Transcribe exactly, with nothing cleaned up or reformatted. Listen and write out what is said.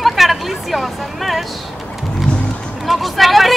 Uma cara deliciosa, mas... Não consegue abrir.